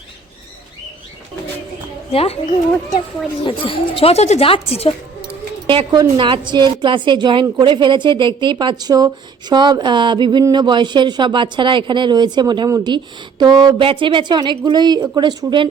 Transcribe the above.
যা, আচ্ছা চ চ চ, যাচ্ছি চ। এখন নাচের ক্লাসে জয়েন করে ফেলেছে, দেখতেই পাচ্ছ সব বিভিন্ন বয়সের সব বাচ্চারা এখানে রয়েছে মোটামুটি। তো ব্যাচে ব্যাচে অনেকগুলোই করে স্টুডেন্ট।